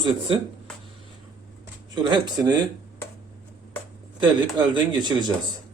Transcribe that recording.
Etsin. Şöyle hepsini delip elden geçireceğiz.